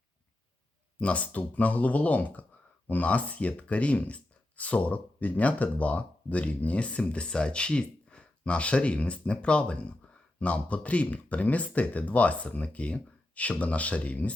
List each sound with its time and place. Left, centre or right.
0.9 s speech: left